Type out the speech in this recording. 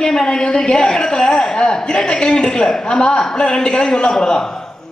இங்க வந்திருக்கேன். இடத்துல இரட்டை கிழவி இருக்குல்ல? ஆமா. ரெண்டு கிழவி ஒண்ணா போறதா?